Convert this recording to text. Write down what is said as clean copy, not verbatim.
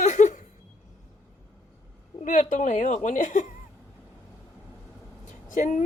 เลือดตรงไหนออกวะเนี่ย ฉัน